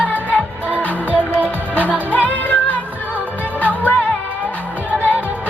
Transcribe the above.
내 맘인데 왜 내 맘대로 할 수 없는 건 왜 밀어내는.